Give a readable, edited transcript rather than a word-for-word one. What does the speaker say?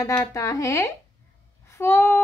आता है 4।